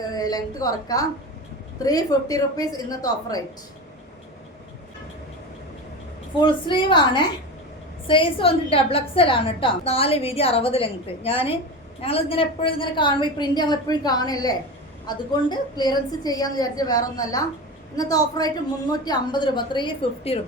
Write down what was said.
Length കുറക്കാം. 350 rupees ഇന്നത്തെ offer rate. Full sleeve ആണ്. Size വന്നിട്ട് XXL ആണ് കേട്ടോ. 4 വീതി, 60 ലെങ്ത്. ഞങ്ങളിങ്ങനെ എപ്പോഴും ഇങ്ങനെ കാണുമ്പോൾ ഈ പ്രിന്റ് ഞങ്ങൾ എപ്പോഴും കാണില്ലേ, അതുകൊണ്ട് ക്ലിയറൻസ് ചെയ്യാന്ന് വിചാരിച്ച വേറെ ഒന്നല്ല. ഇന്നത്തെ ഓഫർ റേറ്റ് 350 രൂപ, 350.